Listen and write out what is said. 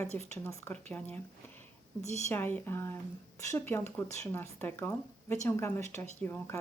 Dziewczyno Skorpionie. Dzisiaj przy piątku 13 wyciągamy szczęśliwą kartę.